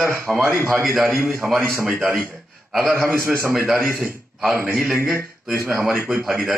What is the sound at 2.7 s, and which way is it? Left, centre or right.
Speech, centre.